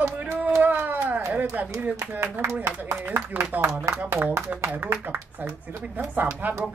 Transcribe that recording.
มือด้วย และในโอกาสนี้เรียนเชิญท่านผู้บริหารจาก AIS อยู่ต่อนะครับผมเชิญถ่ายรูปกับศิลปินทั้ง 3 ท่านร่วม